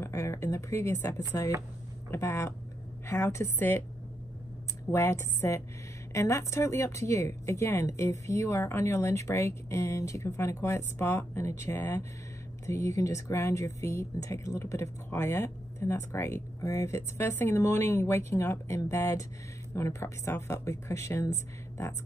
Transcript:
In the previous episode about how to sit, where to sit, and that's totally up to you. Again, if you are on your lunch break and you can find a quiet spot and a chair so you can just ground your feet and take a little bit of quiet, then that's great. Or if it's first thing in the morning, you're waking up in bed, you want to prop yourself up with cushions, that's